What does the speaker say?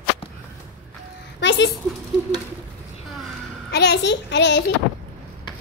My sis. Adik, see? Adik, see?